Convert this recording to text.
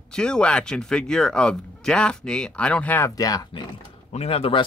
2 action figure of Daphne. I don't have Daphne. I don't even have the rest.